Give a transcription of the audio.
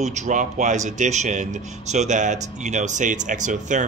Dropwise addition so that, you know, say it's exothermic.